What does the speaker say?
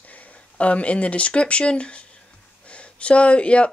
in the description. So, yep.